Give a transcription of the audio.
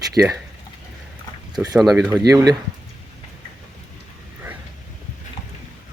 Це все на відгодівлі.